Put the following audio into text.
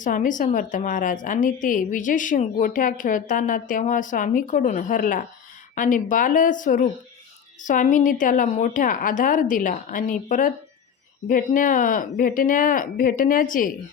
स्वामी समर्थ महाराज. आणि ते विजयसिंग गोट्या खेळताना तेव्हा स्वामीकडून हरला आणि बालस्वरूप स्वामींनी त्याला मोठा आधार दिला आणि परत भेटण्याचे.